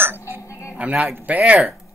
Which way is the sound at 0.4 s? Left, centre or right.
Left.